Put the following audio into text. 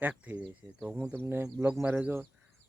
Pack થઈ જાય છે. તો હું તમને બ્લોગમાં રહેજો.